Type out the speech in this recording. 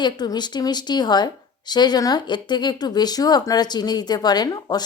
একটু মিষ্টি মিষ্টি হয়, সেই জন্য এর থেকে একটু বেশিও আপনারা চিনি দিতে পারেন।